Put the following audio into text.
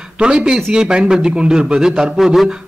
தொலைபேசியை பயன்படுத்தி கொண்டிருப்பது தற்போது.